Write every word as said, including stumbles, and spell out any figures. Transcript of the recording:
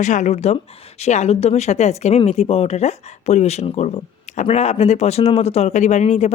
আলুর দম, সেই আলুর দমের সাথে আজকে আমি মেথি পরোটাটা পরিবেশন করব। আপনারা আপনাদের পছন্দ মতো তরকারি বানিয়ে নিতে পারেন।